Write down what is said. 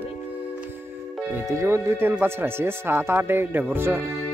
ये तो जो 2-3 बछड़ा छि, 7-8 एक ढेबर छ।